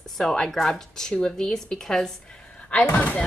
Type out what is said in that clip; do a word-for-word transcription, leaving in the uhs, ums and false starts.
So I grabbed two of these because I love them.